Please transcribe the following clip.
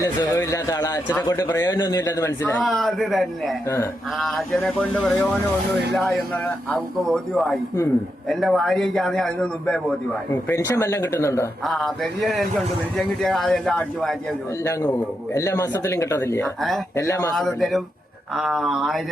സുഖമില്ലാത്ത ആളാ, അച്ഛനെ കൊണ്ട് പ്രയോജനമൊന്നുമില്ലെന്ന് മനസ്സിലായി. അത് തന്നെ. അച്ഛനെ കൊണ്ട് പ്രയോജനമൊന്നുമില്ല എന്ന് അവർക്ക് ബോധ്യമായി. എന്റെ ഭാര്യയ്ക്കാണെങ്കിൽ അതിനു മുമ്പേ ബോധ്യമായി. പെൻഷൻ വല്ലതും കിട്ടുന്നുണ്ടോ? പെൻഷൻ എനിക്കുണ്ട്. പെൻഷൻ കിട്ടിയ അതെല്ലാം അടിച്ചു മാറ്റിയ. എല്ലാം അങ്ങ് പോകും. എല്ലാ മാസത്തിലും കിട്ടത്തില്ലേ? എല്ലാ മാസത്തിലും. 1000.